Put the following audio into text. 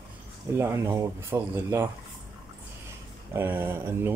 إلا أنه بفضل الله. النمو.